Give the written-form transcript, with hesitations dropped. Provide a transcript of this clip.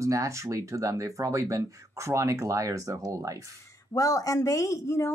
Naturally to them. They've probably been chronic liars their whole life. Well, and they,